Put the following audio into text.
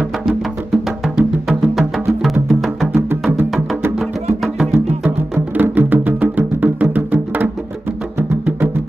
(no speech)